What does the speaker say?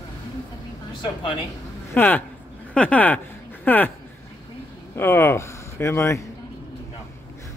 You're so punny. Ha! Ha! Ha! Oh, am I? No.